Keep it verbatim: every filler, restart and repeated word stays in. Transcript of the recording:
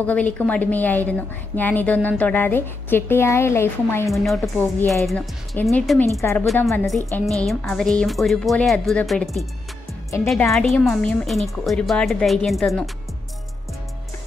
പുകവലിക്കും അടിമയായിരുന്നു. ഞാൻ ഇതൊന്നും തൊടാതെ ചിട്ടയായ ലൈഫുമായി മുന്നോട്ട് പോകുകയായിരുന്നു. എന്നിട്ടും എനിക്ക് അർബുദം വന്നത് എന്നെയും അവരെയും ഒരുപോലെ അത്ഭുതപ്പെടുത്തി. എൻ്റെ ഡാഡിയും മമ്മിയും എനിക്ക് ഒരുപാട് ധൈര്യം തന്നു.